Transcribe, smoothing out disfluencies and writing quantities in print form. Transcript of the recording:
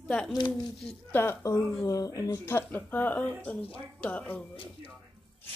That means you start over and then cut the part off and then start over.